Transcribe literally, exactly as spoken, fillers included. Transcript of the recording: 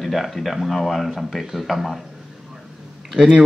Tidak tidak mengawal sampai ke kamar. Any.